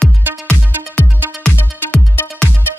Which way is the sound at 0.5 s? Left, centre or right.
Centre.